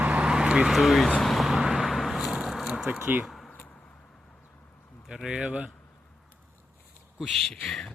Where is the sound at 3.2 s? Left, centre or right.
Centre.